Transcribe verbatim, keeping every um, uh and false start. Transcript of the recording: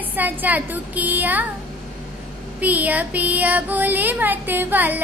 ऐसा जादू किया, पिया पिया बोले मत वाला।